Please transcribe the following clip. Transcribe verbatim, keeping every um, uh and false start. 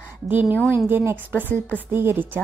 The new Indian എക്സ്പ്രസിൽ പ്രസിദ്ധീകരിച്ച.